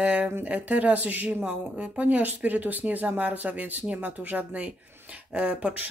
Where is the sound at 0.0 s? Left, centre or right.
Right.